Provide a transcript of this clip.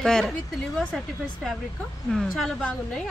With Liva certified fabric చాలా బాగున్నాయి.